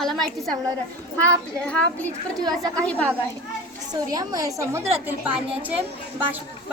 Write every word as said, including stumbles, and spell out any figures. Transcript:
मला माहिती सांगणार आहे. हा आपले हा आपली पृथ्वीचा काही भाग आहे. सूर्यामुळे समुद्रातील पाण्याचे बाष्प.